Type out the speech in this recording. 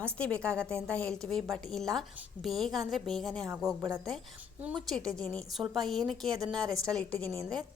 ಜಾಸ್ತಿ ಬೇಕಾಗತ್ತೆ ಅಂತ ಹೇಳ್ತೀವಿ, ಬಟ್ ಇಲ್ಲ, ಬೇಗ ಅಂದರೆ ಬೇಗನೆ ಆಗೋಗ್ಬಿಡತ್ತೆ. ಮುಚ್ಚಿಟ್ಟಿದ್ದೀನಿ ಸ್ವಲ್ಪ. ಏನಕ್ಕೆ ಅದನ್ನು ರೆಸ್ಟಲ್ಲಿ ಇಟ್ಟಿದ್ದೀನಿ ಅಂದರೆ.